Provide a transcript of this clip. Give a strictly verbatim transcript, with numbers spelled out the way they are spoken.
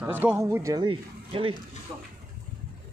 Let's go home with Jelly. Jelly.